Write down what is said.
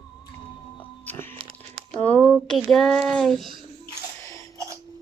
Oke guys.